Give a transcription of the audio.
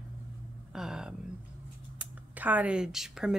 Cottage, primitive.